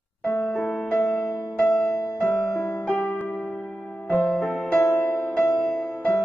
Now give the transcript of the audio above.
(no speech)